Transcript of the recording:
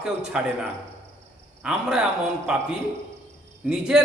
কেউ ছাড়ে না। আমরা এমন পাপী, নিজের।